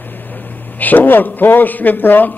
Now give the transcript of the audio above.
So, of course, we brought